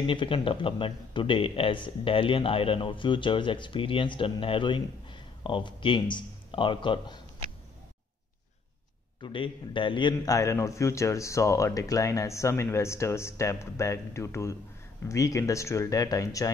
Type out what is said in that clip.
Significant development today as Dalian iron ore futures experienced a narrowing of gains. Today, Dalian iron ore futures saw a decline as some investors stepped back due to weak industrial data in China.